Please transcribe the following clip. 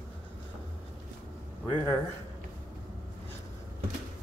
Where?